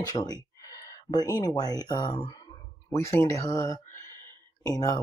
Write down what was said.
But anyway, we seen that her and